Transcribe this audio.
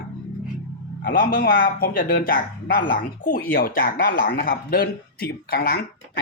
ลองเบิ่งว่าผมจะเดินจากด้านหลังคู่เอี่ยวจากด้านหลังนะครับ เดินถีบข้างหลัง